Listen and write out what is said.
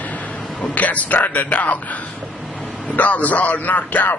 We can't start the dog. The dog's all knocked out.